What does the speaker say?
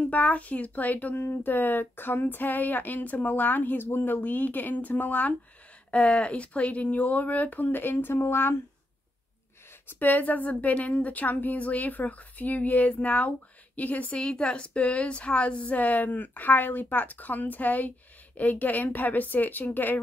Back. He's played under Conte at Inter Milan. He's won the league at Inter Milan. He's played in Europe under Inter Milan. Spurs hasn't been in the Champions League for a few years now. You can see that Spurs has highly backed Conte, getting Perisic and getting